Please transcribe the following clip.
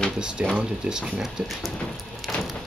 Pull this down to disconnect it.